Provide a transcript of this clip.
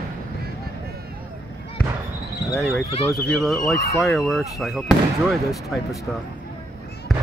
But anyway, for those of you that like fireworks, I hope you enjoy this type of stuff.